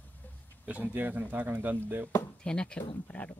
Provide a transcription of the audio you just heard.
Yo sentía que se me estaba calentando el dedo. Tienes que comprar.